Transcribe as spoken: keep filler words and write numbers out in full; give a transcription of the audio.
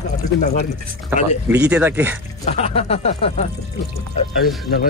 なんか全然流れないです。なんか右手だけ。あれ流。